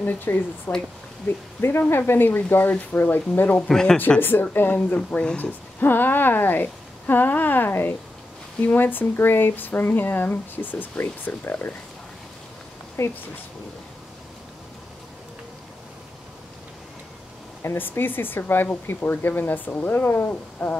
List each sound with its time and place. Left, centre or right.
0.0 s speech: left
3.6 s speech: centre
4.2 s speech: left
13.0 s speech: left
17.7 s speech: left